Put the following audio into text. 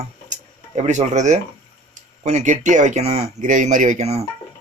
எப்படி சொல்கிறது, கொஞ்சம் கெட்டியாக வைக்கணும், கிரேவி மாதிரி வைக்கணும்.